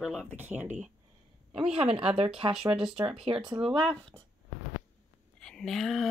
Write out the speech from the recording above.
Love the candy. And we have another cash register up here to the left. And now